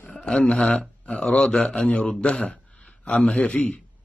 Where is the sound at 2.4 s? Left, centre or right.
Left.